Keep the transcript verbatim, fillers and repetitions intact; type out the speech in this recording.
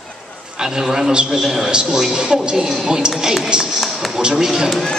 Angel Ramos Rivera scoring fourteen point eight for Puerto Rico.